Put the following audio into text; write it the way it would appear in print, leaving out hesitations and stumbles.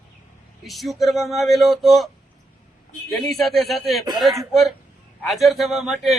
Issue કરવામાં આવેલો હતો. તેની સાથે સાથે ફરજ ઉપર હાજર થવા માટે.